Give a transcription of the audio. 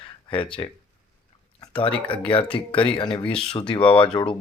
છે. તારીખ 11થી કરી અને 20 સુધી વાવાઝોડું.